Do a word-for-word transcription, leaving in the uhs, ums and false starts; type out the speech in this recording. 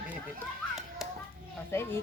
เอาใส่อีก.